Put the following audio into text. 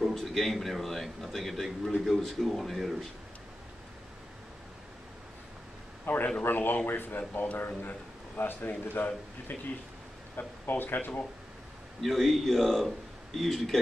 Approach the game and everything. I think that they really go to school on the hitters. Howard had to run a long way for that ball there in the last inning. Do you think that ball's catchable? You know, he usually catches.